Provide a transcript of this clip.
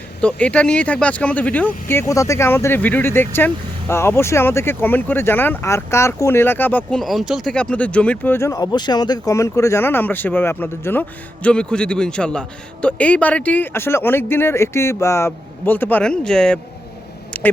তো এটা নিয়েই থাকবে আজকে আমাদের ভিডিও। কে কোথা থেকে আমাদের এই ভিডিওটি দেখছেন অবশ্যই আমাদেরকে কমেন্ট করে জানান, আর কার কোন এলাকা বা কোন অঞ্চল থেকে আপনাদের জমির প্রয়োজন অবশ্যই আমাদেরকে কমেন্ট করে জানান, আমরা সেভাবে আপনাদের জন্য জমি খুঁজে দিব ইনশাল্লাহ। তো এই বাড়িটি আসলে অনেক দিনের একটি বলতে পারেন যে এই